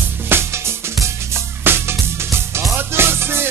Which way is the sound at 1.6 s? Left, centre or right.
Right.